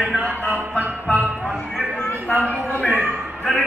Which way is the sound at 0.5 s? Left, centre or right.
Right.